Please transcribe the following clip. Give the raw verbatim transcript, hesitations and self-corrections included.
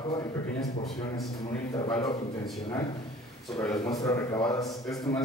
En pequeñas porciones en un intervalo intencional sobre las muestras recabadas. Esto más.